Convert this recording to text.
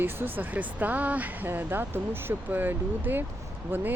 Ісуса Христа, да, тому щоб люди вони.